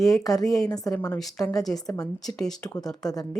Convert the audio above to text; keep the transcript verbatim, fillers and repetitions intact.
ఏ curry అయినా సరే మనం ఇష్టంగా చేస్తే మంచి టేస్ట్ కుదురుతుందండి.